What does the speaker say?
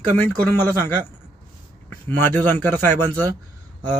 Comment करून मला सांगा महादेव जानकर साहेबांचं.